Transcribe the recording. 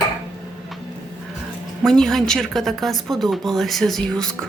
Мені ганчірка така сподобалася з Юск.